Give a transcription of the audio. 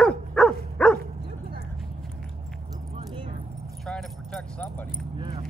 Jupiter. Here. It's trying to protect somebody. Yeah.